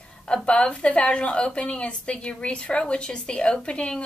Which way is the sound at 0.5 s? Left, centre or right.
Left.